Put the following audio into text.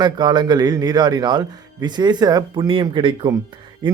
காலங்களில் நீராடினால் விசேஷ புண்ணியம் கிடைக்கும்.